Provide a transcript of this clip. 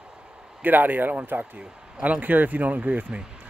Get out of here. I don't want to talk to you. I don't care if you don't agree with me.